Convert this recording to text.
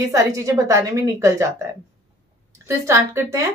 ये सारी चीजें बताने में निकल जाता है। तो स्टार्ट करते हैं।